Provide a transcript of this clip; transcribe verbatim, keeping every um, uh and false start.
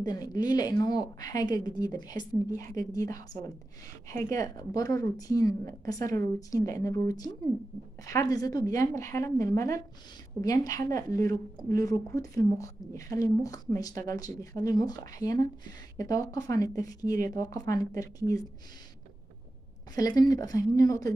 ليه؟ لأن هو حاجة جديدة، بيحس ان في حاجة جديدة حصلت، حاجة بره الروتين، كسر الروتين، لأن الروتين في حد ذاته بيعمل حالة من الملل وبيعمل حالة للرك- للركود في المخ، بيخلي المخ ما يشتغلش، بيخلي المخ أحيانا يتوقف عن التفكير، يتوقف عن التركيز. فلازم نبقى فاهمين النقطة.